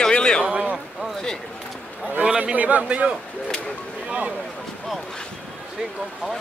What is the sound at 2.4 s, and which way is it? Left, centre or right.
A man's voice, right.